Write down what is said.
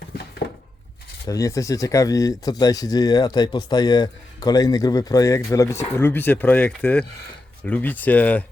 Pewnie jesteście ciekawi, co tutaj się dzieje, a tutaj powstaje kolejny gruby projekt. Wy lubicie projekty, lubicie.